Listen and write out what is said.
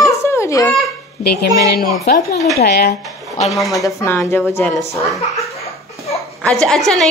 हो रही हो। देखिए मैंने नूर फातिमा को उठाया है और मोहम्मद अफनान जो वो जेलस हो रहे। अच्छा अच्छा नहीं।